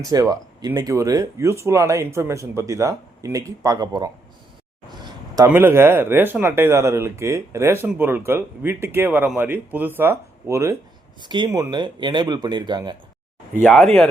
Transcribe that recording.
சேவா. இன்னைக்கு ஒரு யூஸ்ஃபுல்லான இன்ஃபர்மேஷன் பற்றி தான் இன்னைக்கு பார்க்க போகிறோம். தமிழக ரேஷன் அட்டைதாரர்களுக்கு ரேஷன் பொருட்கள் வீட்டுக்கே வர மாதிரி புதுசாக ஒரு ஸ்கீம் ஒன்று எனேபிள் பண்ணியிருக்காங்க. யார் யார்?